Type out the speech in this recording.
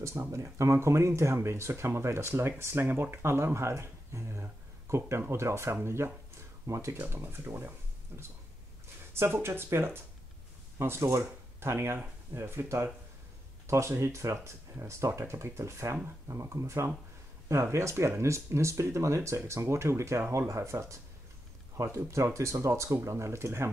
Hur snabb den är. När man kommer in till hembyn så kan man välja att slänga bort alla de här korten och dra 5 nya. Om man tycker att de är för dåliga. Eller så. Sen fortsätter spelet. Man slår tärningar, flyttar, tar sig hit för att starta kapitel 5 när man kommer fram. Övriga spelare, nu sprider man ut sig, liksom går till olika håll här för att ha ett uppdrag till soldatskolan eller till.